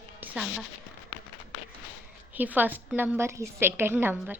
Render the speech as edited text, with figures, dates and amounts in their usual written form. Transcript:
सांगा. ही first number, ही second number.